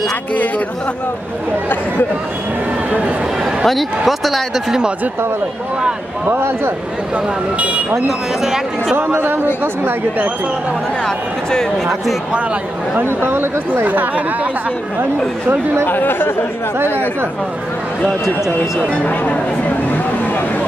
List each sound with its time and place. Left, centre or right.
3.6 s speech: centre
6.2 s speech: right
7.5 s speech: right
9.0 s speech: right
13.0 s speech: right
15.8 s speech: left